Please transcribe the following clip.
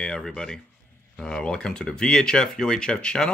Hey everybody, welcome to the VHF UHF channel.